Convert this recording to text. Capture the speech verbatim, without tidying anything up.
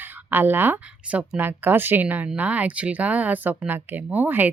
అలా స్వప్నక్క, శ్రీనన్న, యాక్చువల్గా స్వప్నక్కేమో.